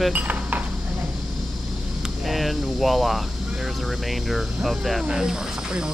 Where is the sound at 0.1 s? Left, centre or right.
Right.